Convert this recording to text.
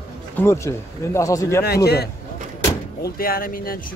Pulichi? Endi asosiy gap pulida. 6,5 mingdan tushib.